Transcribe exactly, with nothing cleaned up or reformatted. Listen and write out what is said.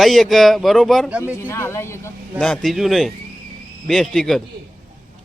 એક બરોબર. ના, ત્રીજું નહીં, બે સ્ટીકર.